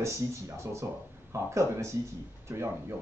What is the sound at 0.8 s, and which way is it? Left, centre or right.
Speech, right.